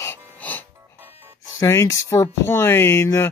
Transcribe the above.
Thanks for playing.